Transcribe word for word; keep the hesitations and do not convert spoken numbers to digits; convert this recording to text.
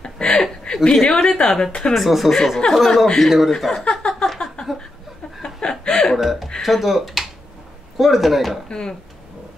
ビデオレターだったのに。そうそうそうそう、ただのビデオレター。これちゃんと壊れてないから。うん。